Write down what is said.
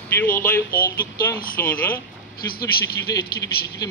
Bir olay olduktan sonra hızlı bir şekilde, etkili bir şekilde.